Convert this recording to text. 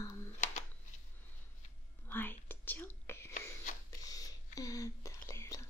White chalk and a little.